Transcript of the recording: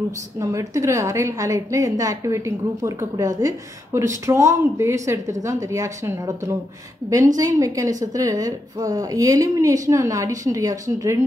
Groups நம்ம எடுத்துக்கிற aryl ஹாலைட்டில் எந்த ஆக்டிவேட்டிங் குரூப்பும் இருக்கக்கூடாது. ஒரு ஸ்ட்ராங் பேஸ் எடுத்துகிட்டு தான் அந்த ரியாக்ஷனை நடத்தணும். Benzene மெக்கானிசத்தில் elimination and addition reaction ரெண்டு.